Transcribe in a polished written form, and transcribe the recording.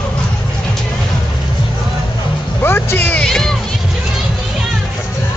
Bucci!